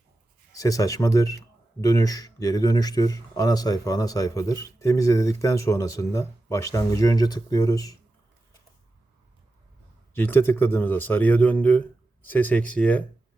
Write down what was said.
Ses açmadır. Dönüş geri dönüştür. Ana sayfa ana sayfadır. Temizle dedikten sonrasında başlangıcı önce tıklıyoruz. Cilte tıkladığımızda sarıya döndü. Ses eksiye.